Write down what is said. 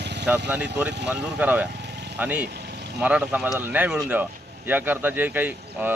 शासनाने त्वरित मंजूर कराव्या आणि मराठा समाजाला न्याय मिळवून द्यावा. याकरता जे काही